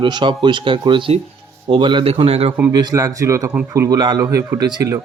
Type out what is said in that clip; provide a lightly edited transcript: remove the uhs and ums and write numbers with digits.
সব পরিষ্কার করেছি। ওবেলা দেখুন একরকম বেশ লাগছিল, তখন ফুলগুলো আলো হয়ে ফুটেছিল।